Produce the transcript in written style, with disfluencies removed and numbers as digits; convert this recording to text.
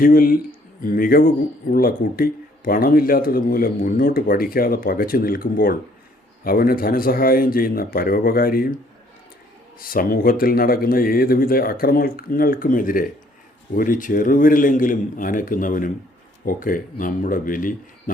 മികവ് ഉള്ള കുട്ടി പണമില്ലാത്തത് മൂലം മുന്നോട്ട് പഠിക്കാതെ പകച്ചു നിൽക്കുമ്പോൾ അവന് ധനസഹായം ചെയ്യുന്ന പരോപകാരിയും സമൂഹത്തിൽ നടക്കുന്ന ഏതുവിധ അക്രമങ്ങൾക്കുമെതിരെ ഒരു ചെറുവിരലെങ്കിലും അനക്കുന്നവനും ഒക്കെ നമ്മുടെ